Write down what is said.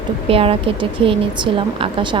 একটু পেয়ারা কেটে খেয়ে নিচ্ছিলাম। আকাশে।